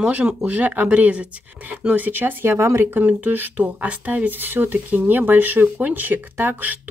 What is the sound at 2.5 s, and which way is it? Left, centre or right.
Speech, right.